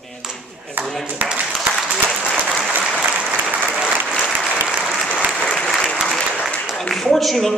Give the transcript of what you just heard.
Mandate and remittance. Unfortunately,